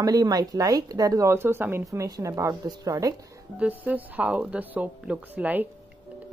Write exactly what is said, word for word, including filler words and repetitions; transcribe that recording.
Family might like. There is also some information about this product. This is how the soap looks like.